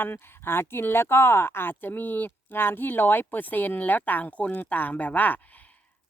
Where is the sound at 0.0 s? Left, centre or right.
Left.